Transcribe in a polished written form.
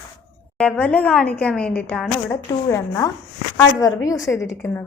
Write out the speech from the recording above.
Level കാണിക്കാൻ വേണ്ടിയിട്ടാണ് ഇവിടെ ടു എന്ന അഡ്വർബ് യൂസ് ചെയ്തിരിക്കുന്നത്.